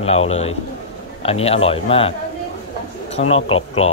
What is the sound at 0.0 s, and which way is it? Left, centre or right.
Speech, centre.